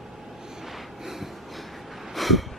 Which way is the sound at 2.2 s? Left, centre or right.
Centre.